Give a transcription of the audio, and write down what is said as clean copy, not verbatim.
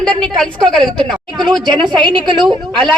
అందరినీ కలుసుకోగలుగుతున్నాం. జన సైనికులు, అలాగే.